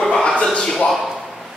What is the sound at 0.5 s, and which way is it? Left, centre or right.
Speech, centre.